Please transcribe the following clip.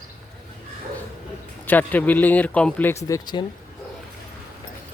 চারটে বিল্ডিংয়ের কমপ্লেক্স দেখছেন।